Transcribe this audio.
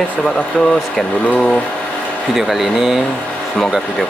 Sobat Auto, sekian dulu video kali ini. Semoga video